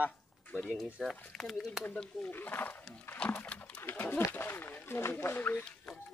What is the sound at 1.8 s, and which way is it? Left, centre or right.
Speech, left.